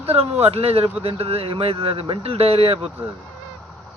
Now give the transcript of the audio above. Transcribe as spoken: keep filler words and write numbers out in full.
నిరంతరము అట్లనే జరిగిపోతే ఏంటది, ఏమవుతుంది? అది మెంటల్ డైరీ అయిపోతుంది అది.